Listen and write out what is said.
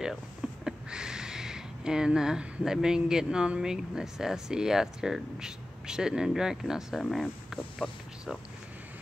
And they've been getting on me. They say, I see you out there sitting and drinking. I said, man, go fuck yourself.